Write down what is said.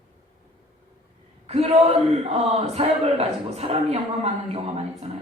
그런 사역을 가지고 사람이 영광 받는 경우가 많이 있잖아요.